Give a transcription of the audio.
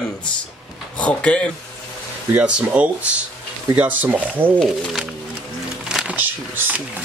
Okay. We got some oats. We got some whole chia seeds.